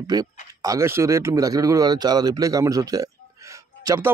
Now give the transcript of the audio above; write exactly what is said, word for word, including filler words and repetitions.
చెప్పి ఆగస్టు రేట్లు మీరు అక్కడ కూడా చాలా రిప్లై కామెంట్స్ వచ్చాయి చెప్తా.